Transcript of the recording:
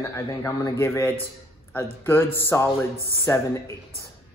I think I'm gonna give it a good solid 7, 8.